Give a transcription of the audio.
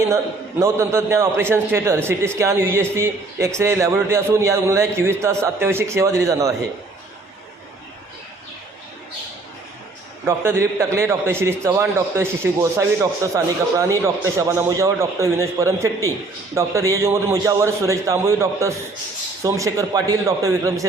नवतंत्रज्ञान operation theatre, CT scan, USG, X-ray laboratory असून या रुग्णालयात 24 तास अत्यावश्यक सेवा दिली जाणार आहे. Doctor Dilip Takle, doctor Shirish Chavan, doctor Shishir Gosavi, doctor Sanika Prani, doctor Shabana Mujawar, doctor Vinod Paramshetti, doctor Riyaz Umar Mujawar, Suraj Tamboli, doctor Somshekhar Patil, doctor Vikram.